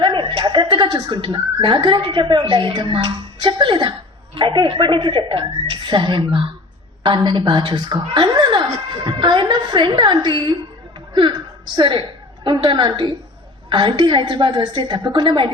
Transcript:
నేను జాగ్రత్తగా చూసుకుంటున్నా. నా గురించి చెప్పే ఉంటాను. లేదమ్మా. చెప్పలేదా? అయితే ఇప్పటి నుంచి చెప్తాను. సరే అమ్మా, అన్నని బాగా చూసుకో. అన్ననా? ఆయన ఫ్రెండ్ ఆంటీ. సరే ఉంటాను ఆంటీ. ఆంటీ హైదరాబాద్ వస్తే తప్పకుండా మా ఇంటికి.